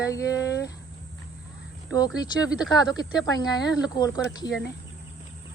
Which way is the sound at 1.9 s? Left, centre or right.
Centre.